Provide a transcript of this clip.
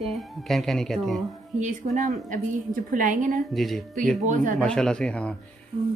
Can can he कहते हैं। ये इसको ना अभी जब फुलाएंगे ना जी जी, तो ये बहुत ज़्यादा माशाल्लाह से। हाँ।